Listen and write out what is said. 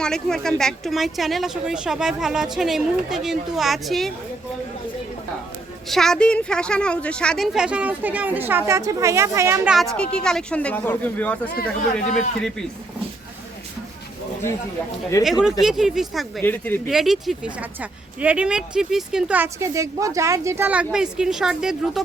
আলাইকুম, welcome back to my channel. আশা করি সবাই ভালো আছেন। এই মুহূর্তে কিন্তু আছি স্বাধীন ফ্যাশন হাউসে। স্বাধীন ফ্যাশন হাউস থেকে আমাদের সাথে আছে ভাইয়া। ভাইয়া, আমরা আজকে কি কালেকশন দেখব? ভিউয়ার্স, আজকে দেখাবো readymade three piece. জি, এগুলো কি থ্রি পিস থাকবে? Ready three piece. Ready three piece. আচ্ছা, readymade three piece কিন্তু আজকে দেখবো। যার যেটা লাগবে স্ক্রিনশট দিয়ে দ্রুত।